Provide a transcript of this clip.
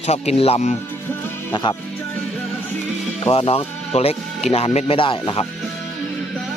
ชอบกินลำ นะครับ เพราะว่าน้องตัวเล็กกินอาหารเม็ดไม่ได้นะครับ